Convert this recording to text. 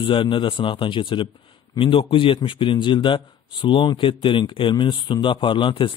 Üzərində də sınaqdan keçirib. 1971-ci ildə Sloan Kettering Elmi İnstitutunda aparılan testlər.